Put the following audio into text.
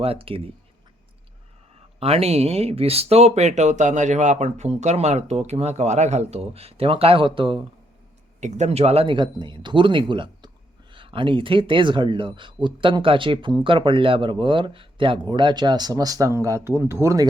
सुरुवात केली. आणि विस्तव पेटवताना जेव्हा आपण फुंकर मारतो किंवा वारा घालतो तेव्हा काय होतं? एकदम ज्वाला निघत नाही, धूर निघू लागतो. आणि इथे तेच घडलं. उत्तंकाची फुंकर पडल्याबरोबर त्या घोडाच्या समस्त अंगातून धूर निघायला.